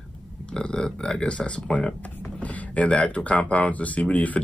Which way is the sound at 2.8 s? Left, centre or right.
Left.